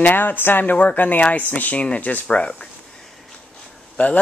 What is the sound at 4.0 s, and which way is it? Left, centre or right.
Speech, left.